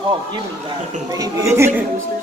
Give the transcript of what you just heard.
Oh, give me that, baby.